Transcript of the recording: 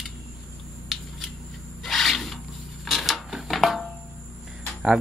I've